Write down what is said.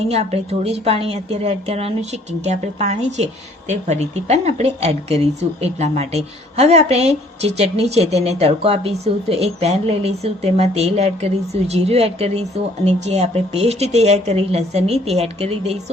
અહીંયા આપણે થોડી જ પાણી અત્યારે એડ કરવાનું છે, કેમ કે આપણે પાણી છે તે ફરીથી પણ આપણે એડ કરીશું એટલા માટે. હવે આપણે જે ચટણી છે તેને તડકો આપીશું. તો એક પેન લઈ લઈશું, તેમાં તેલ એડ કરીશું, જીરું એડ કરીશું અને જે આપણે પેસ્ટ તૈયાર કરી લસણની તે એડ કરી દઈશું.